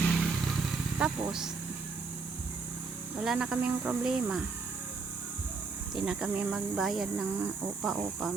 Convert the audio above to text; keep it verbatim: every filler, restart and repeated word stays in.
Tapos, wala na kaming problema. Hindi na kami magbayad ng upa-upa.